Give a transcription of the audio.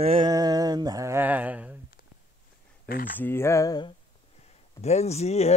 Den her, den sier, den sier.